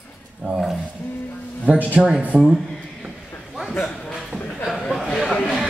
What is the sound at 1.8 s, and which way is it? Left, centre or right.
Speech, right.